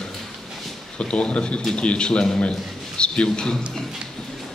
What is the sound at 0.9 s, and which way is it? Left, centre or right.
A man's voice, left.